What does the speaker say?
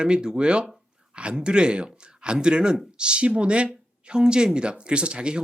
누구예요? 안드레예요. 안드레는 시몬의 형제입니다. 그래서 자기